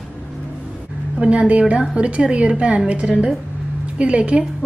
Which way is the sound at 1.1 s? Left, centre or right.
Centre.